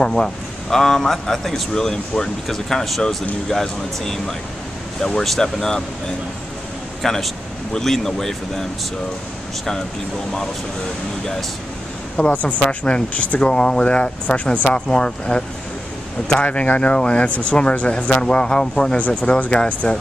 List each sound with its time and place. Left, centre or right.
0.0 s a man's voice: centre
7.0 s a man's voice: centre
12.2 s speech: left
12.6 s a man's voice: centre
16.4 s speech: left
18.9 s speech: left